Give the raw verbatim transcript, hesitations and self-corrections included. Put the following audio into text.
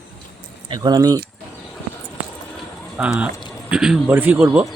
এখন আমি বরফি করব।